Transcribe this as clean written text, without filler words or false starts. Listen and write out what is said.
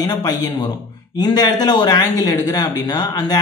பையன் வரும். இந்த இடத்துல ஒரு ஆங்கிள் எடுக்கிறேன் அப்படின்னா அந்த